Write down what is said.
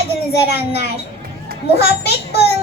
Geldiniz erenler. Muhabbet bağında.